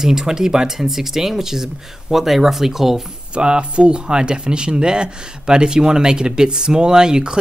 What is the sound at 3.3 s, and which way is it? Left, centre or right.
Speech, right.